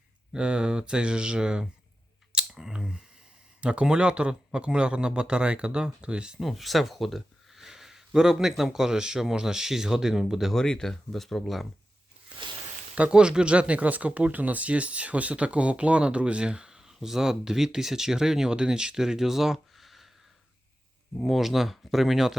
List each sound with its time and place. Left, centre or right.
0.3 s speech: centre
2.3 s clicking: centre
3.6 s speech: right
6.4 s speech: centre
10.5 s speech: centre
13.0 s speech: centre
21.2 s speech: centre